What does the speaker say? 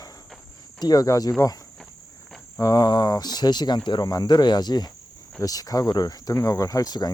뛰어가지고 3시간대로 만들어야지 시카고를 등록을 할 수가.